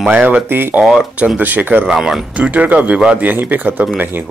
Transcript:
मायावती और चंद्रशेखर रावण। ट्विटर का विवाद यहीं पे खत्म नहीं।